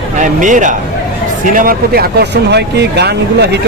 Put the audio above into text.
মেয়েরা সিনেমার প্রতি আকর্ষণ হয় কি গানগুলো হিট?